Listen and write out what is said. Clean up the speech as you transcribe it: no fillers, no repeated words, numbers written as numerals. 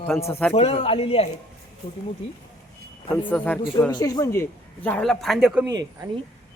फणसासारखी फळं आलेली आहेत छोटी मोठी. दुसरं फणसासारखी फळं. विशेष म्हणजे झाडाला फांद्या कमी आहे आणि.